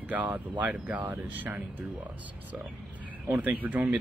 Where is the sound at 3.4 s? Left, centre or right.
Right.